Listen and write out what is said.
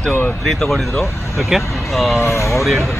3 ತಗೊಂಡಿದ್ರು. Okay. ಅವ್ರು ಹೇಳಿದ್ರು.